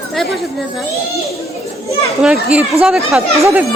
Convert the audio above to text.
তোমরা কি পূজা দেখা, পূজা দেখবো?